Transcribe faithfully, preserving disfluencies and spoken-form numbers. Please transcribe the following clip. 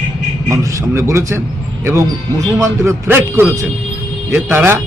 মানুষের সামনে বলেছেন এবং মুসলমানদের থ্রেট করেছেন যে তারা।